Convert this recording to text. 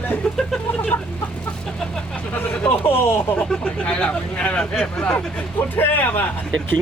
โอ้โห เป็นไงล่ะเป็นไงล่ะเทพไหมล่ะ โคตรเทพอ่ะ เทพคิง.